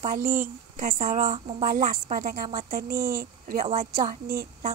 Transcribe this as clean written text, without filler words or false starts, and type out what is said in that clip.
Paling. Kaisarah membalas pandangan mata Nit. Riak wajah Nit.